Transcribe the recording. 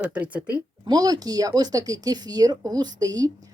30. Молокія, ось такий кефір, густий.